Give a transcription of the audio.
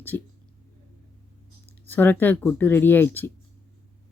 சுரக்காய் கூட்டு ரெடி ஆயிடுச்சு.